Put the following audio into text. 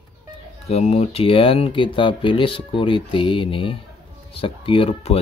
Kemudian kita pilih security ini, secure boot.